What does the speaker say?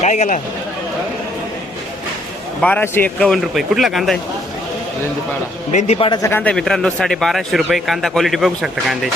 काय गेला? 1251 रुपये. कुठला कांदा आहे? बेंदीपाडाचा कांदा आहे मित्रांनो, 1250 रुपये. कांदा क्वालिटी बघू शकता कांद्याची.